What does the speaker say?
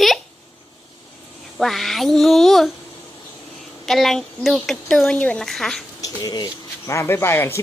หวายงู กำลังดูการ์ตูนอยู่นะคะ โอเค มาบ๊ายบายก่อนคลิป